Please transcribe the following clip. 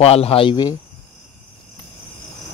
Highway.